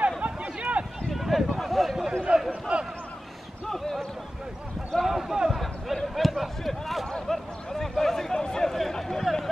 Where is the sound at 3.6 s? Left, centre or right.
Centre.